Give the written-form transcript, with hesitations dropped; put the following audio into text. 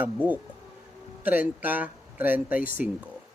Tabuk, 30-35.